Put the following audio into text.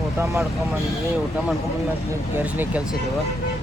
ಊಟ ಮಾಡ್ಕೊಂಬಂದ್ವಿ. ಊಟ ಮಾಡ್ಕೊಂಬಂದ್ಮೇಲೆ ಕೆರ್ಸ್ನಿ ಕೆಲಸ ಇದ್ವು.